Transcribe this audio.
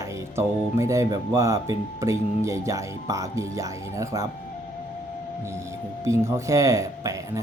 โตไม่ได้แบบว่าเป็นปริงใหญ่ ๆ ปากใหญ่ ๆ นะครับ นี่หูปลิงเขาแค่แปะนะ